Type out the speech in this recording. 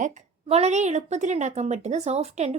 വളരെ എളുപ്പത്തിൽ ഉണ്ടാക്കാൻ പറ്റുന്ന സോഫ്റ്റ് ആൻഡ്